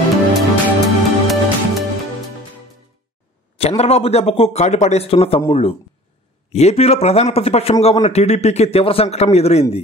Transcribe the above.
చంద్రబాబు దెబ్బకు కాడి పడేస్తున్న తమ్ముళ్లు. ఏపీలో ప్రధాన ప్రతిపక్షంగా ఉన్న టీడీపీకి తీవ్ర సంకటం ఎదురైంది.